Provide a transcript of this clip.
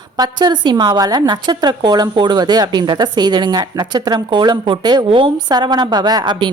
பச்சரிசி மாவால நட்சத்திர கோலம் போடுவது அப்படின்றத செய்திடுங்க. நட்சத்திரம் கோலம் போட்டு ஓம் சரவண பவ.